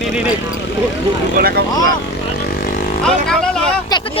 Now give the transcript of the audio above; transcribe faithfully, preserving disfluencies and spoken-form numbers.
นี่นี่นี่ดูดูคนละครอบครัว เอากลับแล้วเหรอ แจกสติ